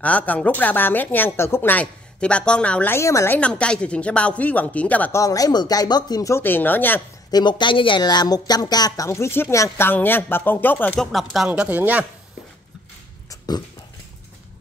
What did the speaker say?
Cần rút ra 3 mét nha, từ khúc này. Thì bà con nào lấy mà lấy 5 cây thì Thiện sẽ bao phí vận chuyển cho bà con, lấy 10 cây bớt thêm số tiền nữa nha. Thì một cây như vậy là 100k cộng phí ship nha, cần nha, bà con chốt là chốt độc cần cho Thiện nha.